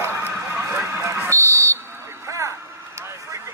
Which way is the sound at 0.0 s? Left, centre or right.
Right.